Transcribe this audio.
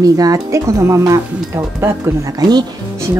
があって、このままバッグの中に忍